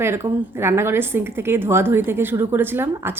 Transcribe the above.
এরকম রান্নাঘরের সিঙ্ক থেকে ধোয়াধুয়ি থেকে শুরু করেছিলাম। আজ।